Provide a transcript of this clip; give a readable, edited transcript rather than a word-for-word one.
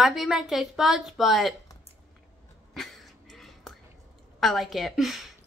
Might be my taste buds, but I like it.